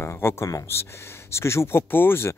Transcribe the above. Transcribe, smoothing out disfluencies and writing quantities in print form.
recommence. Ce que je vous propose,